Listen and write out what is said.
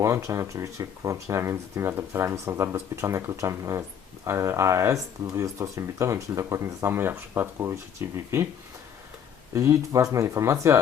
Połączeń. Oczywiście połączenia między tymi adapterami są zabezpieczone kluczem AES 28-bitowym, czyli dokładnie to samo jak w przypadku sieci Wi-Fi. I ważna informacja,